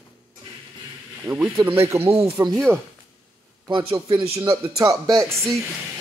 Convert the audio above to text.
And we finna make a move from here. Puncho finishing up the top back seat.